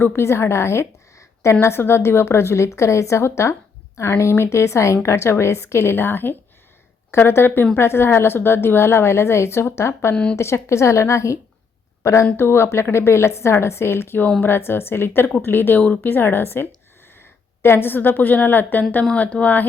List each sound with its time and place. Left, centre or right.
0.0 s a woman's voice: left